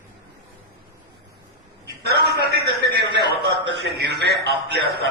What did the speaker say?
इतरांसाठी जसे निर्णय होतात तसे निर्णय आपल्या.